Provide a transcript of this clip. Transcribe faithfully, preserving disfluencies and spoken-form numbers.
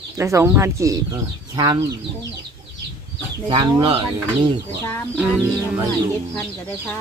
ได้สองพันกีบ เออสาม สามร้อยนี่ สามพัน มาอยู่ เจ็ดพันก็ได้.